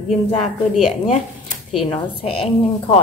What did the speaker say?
Viêm da cơ địa nhé, thì nó sẽ nhanh khỏi.